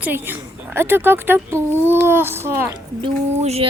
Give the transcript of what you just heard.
Это как-то плохо. Дуже.